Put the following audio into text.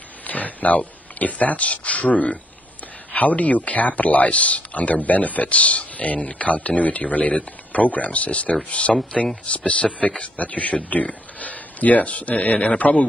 Right. Now, if that's true, how do you capitalize on their benefits in continuity-related programs? Is there something specific that you should do? Yes, and I probably